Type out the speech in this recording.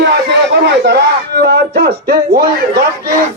আছে কোথায় তারা? Justice. We justice.